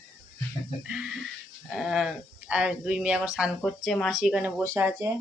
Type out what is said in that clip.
আর দুই মেয়ে এখন স্নান করছে, মাসি এখানে বসে আছে।